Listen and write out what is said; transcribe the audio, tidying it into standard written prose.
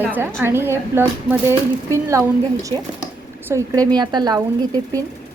आणि हे प्लगमध्ये ही पिन लावून घ्यायची. सो इकडे मी आता लावून घेते पिन.